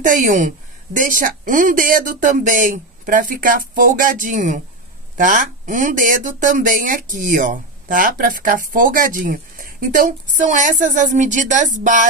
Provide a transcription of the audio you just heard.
31. Deixa um dedo também pra ficar folgadinho, tá? Um dedo também aqui, ó, tá? Pra ficar folgadinho. Então, são essas as medidas básicas.